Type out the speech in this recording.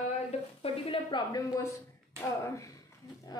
The particular problem was